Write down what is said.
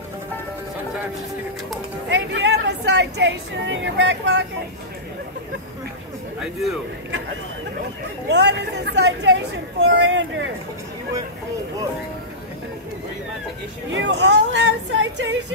Sometimes you need to go. Hey, do you have a citation in your back pocket? I do. What is the citation for, Andrew? He went full book. You all have citations?